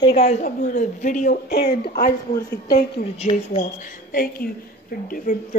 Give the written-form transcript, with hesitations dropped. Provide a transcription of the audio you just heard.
Hey guys, I'm doing a video and I just want to say thank you to Jace Waltz. Thank you for